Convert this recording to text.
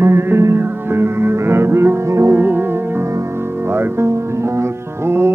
In miracles. I've seen a soul.